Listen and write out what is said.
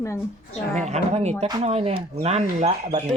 หนึ่ง แม่หันมาทางนี้จักหน้อยเนี่ย นั่นละบัดนี้